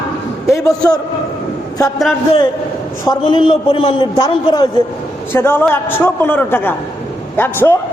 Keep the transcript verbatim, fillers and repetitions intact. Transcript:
এই বছর ফেতরার যে সর্বনিম্ন পরিমাণ নির্ধারণ করা হয়েছে সেটা হলো একশো পনেরো টাকা, একশো।